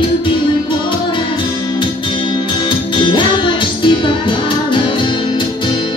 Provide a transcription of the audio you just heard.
Любимый город, я почти попала.